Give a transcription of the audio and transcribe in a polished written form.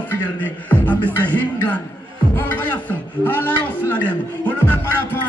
Feel me? I miss England. Over here, so all I hustle them. Who remember that part?